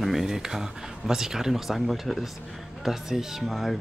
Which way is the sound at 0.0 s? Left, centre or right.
Centre.